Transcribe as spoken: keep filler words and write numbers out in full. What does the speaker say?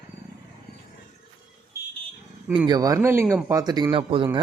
நீங்கள் வர்ணலிங்கம் பார்த்துட்டிங்கன்னா போதுங்க.